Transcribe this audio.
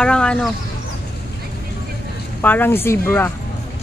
Parang ano, parang zebra.